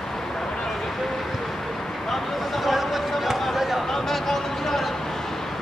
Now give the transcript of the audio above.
Tamam ben kaldım, yine aradım.